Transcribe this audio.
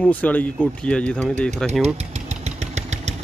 मूसे वाले की कोठी है जी, हमें देख रहे हो।